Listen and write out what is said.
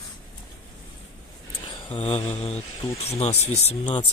Тут в нас 18.